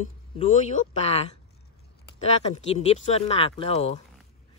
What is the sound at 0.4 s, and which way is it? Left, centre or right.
Speech, left.